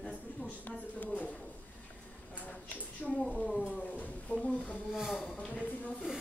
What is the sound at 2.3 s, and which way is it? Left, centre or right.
Speech, left.